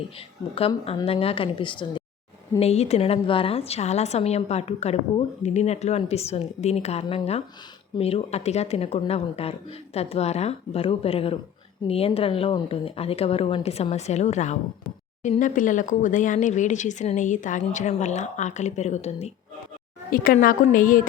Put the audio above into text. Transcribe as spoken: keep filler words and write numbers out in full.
ముఖం అందంగా కనిపిస్తుంది. నెయ్యి తినడం ద్వారా చాలా సమయం పాటు కడుపు నిండినట్లు అనిపిస్తుంది. దీని కారణంగా మీరు అతిగా తినకుండా ఉంటారు. తద్వారా బరువు పెరగరు, నియంత్రణలో ఉంటుంది. అధిక బరువు వంటి సమస్యలు రావు. చిన్న పిల్లలకు ఉదయాన్నే వేడి చేసిన నెయ్యి తాగించడం వల్ల ఆకలి పెరుగుతుంది. ఇక్కడ నాకు నెయ్యి అయితే.